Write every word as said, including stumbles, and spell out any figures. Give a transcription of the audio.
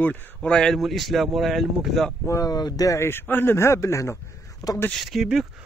وراه يعلموا الإسلام وراه يعلموا كذا وداعش. هنا مهابل هنا، وتقدر تشتكي بك.